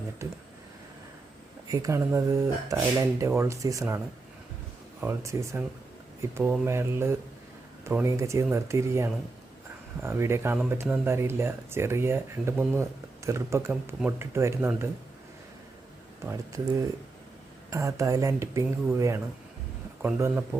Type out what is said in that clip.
പറഞ്ഞിട്ട്. ഈ കാണുന്നത് തായ്ലാൻഡിന്റെ ഓൾ സീസണാണ്. ഓൾ സീസൺ ഇപ്പോൾ മേളിൽ പ്രൂണിങ്ങൊക്കെ ചെയ്ത് നിർത്തിയിരിക്കുകയാണ്. ആ വീഡിയോ കാണാൻ പറ്റുന്ന അറിയില്ല. ചെറിയ 2-3 തെറുപ്പൊക്കെ മുട്ടിട്ട് വരുന്നുണ്ട്. അപ്പോൾ അടുത്തത് ആ തായ്ലാൻഡ് പിങ്ക് കൂവയാണ് കൊണ്ടുവന്നപ്പോൾ.